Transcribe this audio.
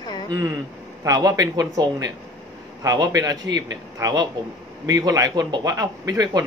ถามว่าเป็นคนทรงเนี่ย ถามว่าเป็นอาชีพเนี่ย ถามว่าผมมีคนหลายคนบอกว่าเอ้าไม่ช่วยคน